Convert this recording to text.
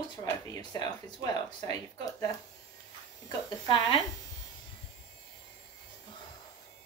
Water over yourself as well. So you've got the fan.